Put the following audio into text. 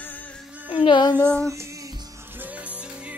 Да.